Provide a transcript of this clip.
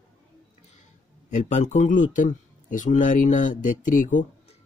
El pan con gluten es una harina de trigo.